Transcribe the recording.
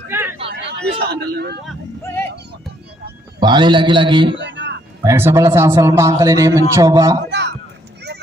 Balik lagi-lagi. Pemain sebelah Sang Selmang kali ini mencoba.